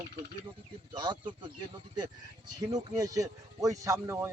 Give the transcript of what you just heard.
যে নদীতে জাহাজ চলতো, যে নদীতে ঝিনুক নিয়ে এসে ওই সামনে ওই।